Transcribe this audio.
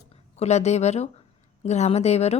ಕುಲದೇವರು, ಗ್ರಾಮದೇವರು.